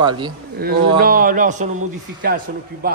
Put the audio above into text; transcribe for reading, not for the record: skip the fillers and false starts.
No, no, sono modificati, sono più bassi.